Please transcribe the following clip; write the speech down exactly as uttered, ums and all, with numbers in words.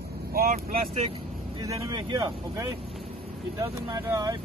Or plastic is anyway here, okay? It doesn't matter. I